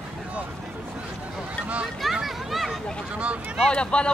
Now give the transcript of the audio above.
Non, il y a pas là.